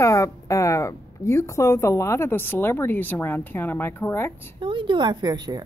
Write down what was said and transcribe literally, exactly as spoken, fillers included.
Uh, uh, you clothe a lot of the celebrities around town, am I correct? We do our fair share.